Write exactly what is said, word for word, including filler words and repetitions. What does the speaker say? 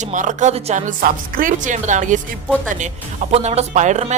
മറക്കാതെ channel subscribe ചെയ്യേണ്ടതാണ് guys ഇപ്പോൾ തന്നെ. അപ്പോൾ നമ്മുടെ സ്പൈഡർമാൻ.